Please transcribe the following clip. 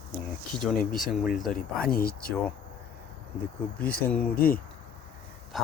기존의 미생물들이 많이 있죠. 근데 그 미생물이